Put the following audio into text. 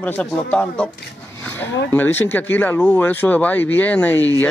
Se explotando. Me dicen que aquí la luz, eso va y viene y